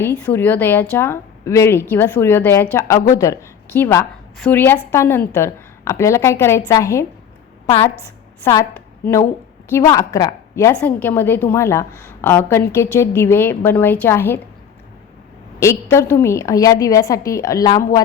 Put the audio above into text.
सूर्योदयाच्या वेळी किंवा सूर्योदयाच्या अगोदर किंवा सूर्यास्तानंतर आपल्याला काय करायचं आहे, 5, 7, 9 किंवा 11 या संख्येमध्ये तुम्हाला कणकेचे दिवे बनवायचे आहेत. एकतर तुम्ही या दिव्यासाठी लांब वात.